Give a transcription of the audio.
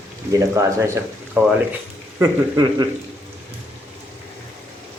Hindi nagkasya sa kawali.